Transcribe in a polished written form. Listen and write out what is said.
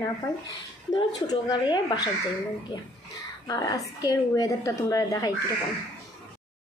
না পাই, ধরো ছোটো গাড়ি বাসাত যাইমু গিয়া। আর আজকের ওয়েদারটা তোমরারে দেখাই কিরকম।